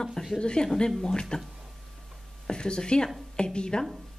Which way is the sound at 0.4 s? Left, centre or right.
Left.